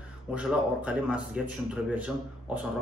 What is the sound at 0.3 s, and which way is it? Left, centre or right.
Speech, centre.